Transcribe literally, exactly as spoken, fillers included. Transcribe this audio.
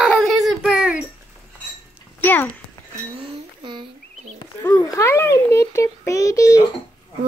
There's a bird. Yeah. Ooh, hello, little birdie.